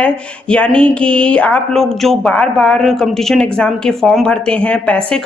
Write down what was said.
यानी कि आप लोग जो बार बार कंपटीशन एग्जाम के फॉर्म भरते हैं, पैसे